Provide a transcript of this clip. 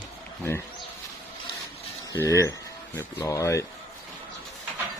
นี่ โอเค เรียบร้อย